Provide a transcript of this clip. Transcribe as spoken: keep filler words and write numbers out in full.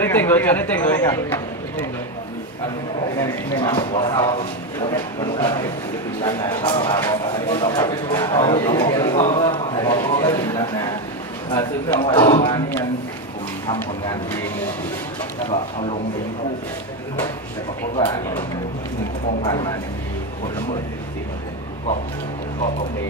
เต่งเลยเจอได้เต่งเลย แนะนำหัวเรา ศิลปินล้านนาครับมาบอกให้เรา ศิลปินล้านนา ซึ่งเรื่องว่ามานี่ผมทำผลงานเพลง แล้วก็เอาลงในยูทูบ แต่ปรากฏว่า หนึ่งชั่วโมงผ่านมาเนี่ยมีคนละเมิดลิขสิทธิ์ก็ ก็โอเค